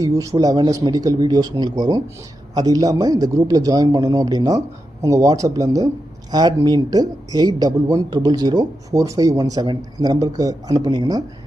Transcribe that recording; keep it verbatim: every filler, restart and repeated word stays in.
Useful awareness medical videos உங்களுக்கு வரும். அது இல்லாமல் இந்த குரூப்பில் ஜாயின் பண்ணணும் அப்படின்னா உங்கள் வாட்ஸ்அப்லேருந்து add மீன்ட்டு eight double one triple zero four five one seven இந்த நம்பருக்கு அனுப்புனீங்கன்னா.